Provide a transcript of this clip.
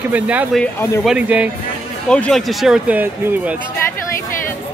And Natalie on their wedding day. What would you like to share with the newlyweds? Congratulations.